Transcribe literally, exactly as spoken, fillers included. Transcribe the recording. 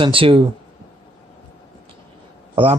To. Hold on.